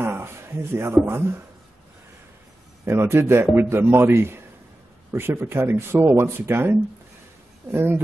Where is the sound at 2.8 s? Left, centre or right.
Right.